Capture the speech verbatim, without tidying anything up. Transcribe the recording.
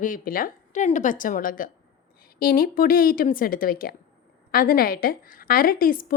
വേപ്പില, രണ്ട് പച്ചമുളക്. ഇനി പൊടി ഐറ്റംസ് എടുത്ത് വയ്ക്കാം. അതിനായിട്ട് അര ടീസ്പൂൺ.